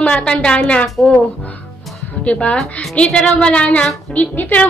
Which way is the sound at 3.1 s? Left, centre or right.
Left.